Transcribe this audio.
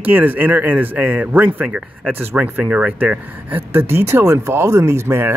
And his inner and his ring finger. That's his ring finger right there. The detail involved in these, man.